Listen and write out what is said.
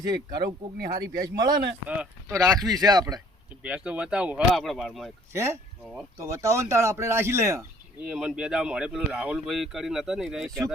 છે કરો કોકની હારી ભેંસ મળે ને તો રાખવી છે આપણે. તો ભેંસ તો બતાવું હા આપણા બારમાં એક. છે? હોવે. તો બતાવો ને તાણ આપણે રાખી લે. એ મને બે દાડા મળે પેલું રાહુલભાઈ કરીને હતા ને એ શું? કહેતા.